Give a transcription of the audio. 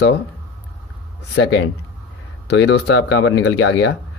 Second. तो ये दोस्तों आपका यहाँ पर निकल के आ गया।